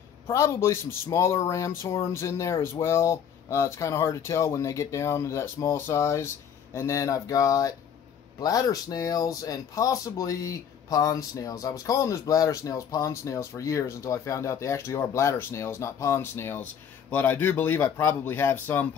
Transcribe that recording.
Probably some smaller ramshorns in there as well. It's kind of hard to tell when they get down to that small size. And then I've got bladder snails and possibly pond snails. I was calling those bladder snails pond snails for years until I found out they actually are bladder snails, not pond snails. But I do believe I probably have some